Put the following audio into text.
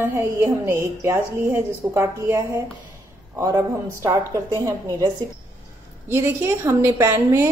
है। ये हमने एक प्याज ली है जिसको काट लिया है और अब हम स्टार्ट करते हैं अपनी रेसिपी। ये देखिए, हमने पैन में